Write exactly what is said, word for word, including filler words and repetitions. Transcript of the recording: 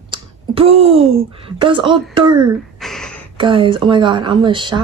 Bro, that's all dirt. Guys, oh my god, I'm a shower.